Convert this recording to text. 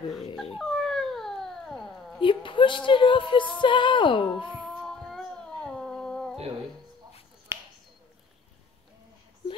You pushed it off yourself. Really?